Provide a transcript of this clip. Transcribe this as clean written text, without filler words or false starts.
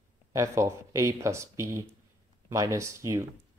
F of a plus b minus u.